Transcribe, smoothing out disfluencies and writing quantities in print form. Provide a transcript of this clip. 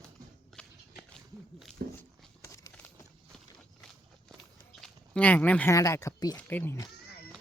ย่างนำหาได้ข้าวเปียกได้นี่นะ